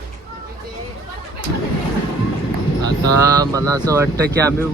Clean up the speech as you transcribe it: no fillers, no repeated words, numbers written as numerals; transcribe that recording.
आता मला असं वाटतं की आम्ही.